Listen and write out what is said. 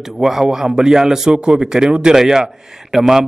Waxa uu hambalyo aan la soo koobi karin u dirayaa dhammaan.